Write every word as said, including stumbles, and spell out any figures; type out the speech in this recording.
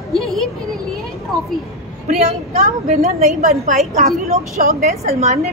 यही मेरे लिए ट्रॉफी है। प्रियंका विनर नहीं बन पाई, काफी लोग शॉक्ड है। सलमान ने।